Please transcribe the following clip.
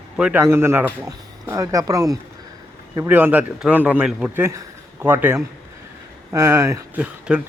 போயிட்டு அங்கேருந்து நடப்போம். அதுக்கப்புறம் இப்படி வந்தாச்சு. திருவண்ணாமலையில் பிடிச்சி கோட்டயம், திருச்சி.